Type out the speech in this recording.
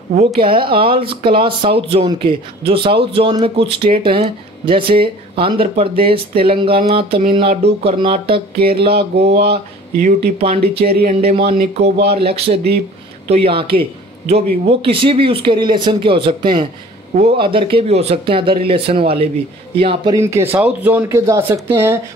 वो क्या है, all class south zone के, जो साउथ जोन में कुछ स्टेट हैं जैसे आंध्र प्रदेश, तेलंगाना, तमिलनाडु, कर्नाटक, केरला, गोवा, यूटी पांडिचेरी, अंडमान निकोबार, लक्षद्वीप, तो यहाँ के जो भी वो किसी भी उसके रिलेशन के हो सकते हैं, वो अदर के भी हो सकते हैं, अदर रिलेशन वाले भी यहाँ पर इनके साउथ जोन के जा सकते हैं।